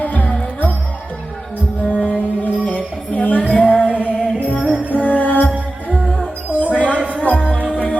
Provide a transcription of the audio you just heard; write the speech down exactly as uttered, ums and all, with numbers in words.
มาเลยเนาะ ไม่มีใคร รักเธอเท่า เสียงปรบมือเป็น